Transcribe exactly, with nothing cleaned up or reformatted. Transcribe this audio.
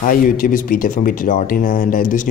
Hi YouTube, is Peter from Peter dot in, and uh, this.